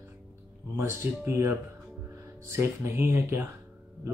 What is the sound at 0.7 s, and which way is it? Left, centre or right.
Speech, right.